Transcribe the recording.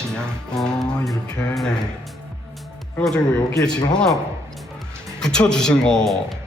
아, 이렇게. 네. 그래가지고 여기에 지금 하나 붙여주신 거.